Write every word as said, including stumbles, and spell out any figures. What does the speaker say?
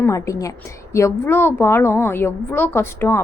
மாட்டீங்க. எவ்வளோ பாலம், எவ்வளோ கஷ்டம்.